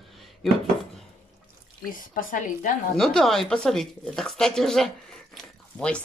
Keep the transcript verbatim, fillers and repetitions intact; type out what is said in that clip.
И вот. И посолить, да, надо? Ну да, и посолить. Это, кстати же, мой.